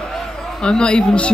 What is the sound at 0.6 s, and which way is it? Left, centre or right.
Speech, left.